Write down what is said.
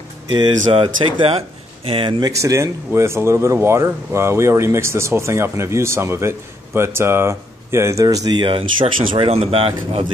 Is take that and mix it in with a little bit of water. We already mixed this whole thing up and have used some of it, but yeah, there's the instructions right on the back of